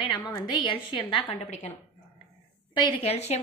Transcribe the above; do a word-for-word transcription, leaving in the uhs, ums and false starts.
நம்ம வந்து எல்சிஎம் தான் கண்டுபிடிக்கணும். இப்போ இதுக்கு எல்சிஎம்.